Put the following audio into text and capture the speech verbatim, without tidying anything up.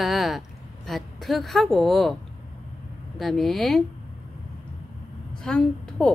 밭흙하고 그 다음에 상토.